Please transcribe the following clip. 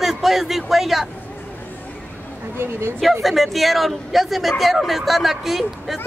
Después dijo ella, ya se metieron, están aquí.